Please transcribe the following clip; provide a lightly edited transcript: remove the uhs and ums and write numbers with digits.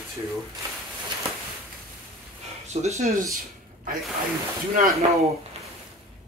Two. So this is, I do not know.